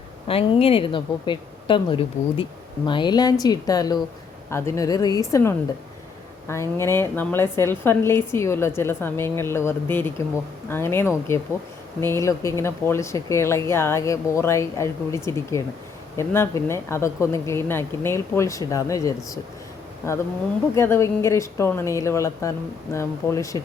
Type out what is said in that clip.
അങ്ങനെ ഇരുന്നപ്പോൾ പെട്ടെന്നൊരു പൂതി, മൈലാഞ്ചി ഇട്ടാലോ? അതിനൊരു റീസണുണ്ട്. അങ്ങനെ നമ്മളെ സെൽഫ് അനലൈസ് ചെയ്യുമല്ലോ ചില സമയങ്ങളിൽ വെറുതെ ഇരിക്കുമ്പോൾ. അങ്ങനെ നോക്കിയപ്പോൾ നെയിലൊക്കെ ഇങ്ങനെ പോളിഷൊക്കെ ഇളകി ആകെ ബോറായി അഴുക്ക് പിടിച്ചിരിക്കുകയാണ്. എന്നാൽ പിന്നെ അതൊക്കെ ഒന്ന് ക്ലീനാക്കി നെയിൽ പോളിഷ് ഇടാമെന്ന് വിചാരിച്ചു. അത് മുമ്പൊക്കെ അത് ഭയങ്കര ഇഷ്ടമാണ് നെയിൽ വളർത്താനും പോളിഷ്.